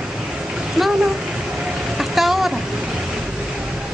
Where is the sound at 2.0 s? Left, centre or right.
Centre.